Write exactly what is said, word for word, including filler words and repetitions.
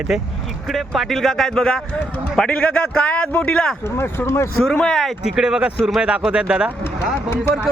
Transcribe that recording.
ते इकडे पाटील काका आहेत बघा. पाटील काका, काय आहेत बोटीला? सुरमई, सुरमई. सुरमई आहे. तिकडे बघा, सुरमई दाखवत आहेत दादा. बंपर.